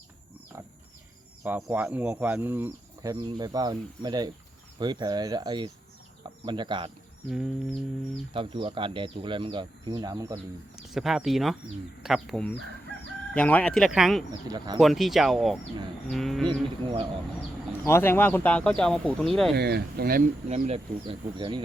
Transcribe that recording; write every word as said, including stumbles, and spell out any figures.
ควายควายงัวควายมันแค่แบบว่าไม่ได้เผยแผ่ไอ้บรรยากาศ อืม ถ้าถูกอากาศแดดถูกอะไรมันก็ผิวหนังมันก็ดี สภาพดีเนาะ อืม ครับผม อย่างน้อยอาทิตย์ละครั้ง อาทิตย์ละครั้ง ควรที่จะเอาออก อ่า อืม นี่มีแต่งัวออก อ๋อแสดงว่าคุณตาก็จะเอามาปลูกตรงนี้เลย เออตรงไหนนั้นไม่ได้ปลูกปลูกแถวนี้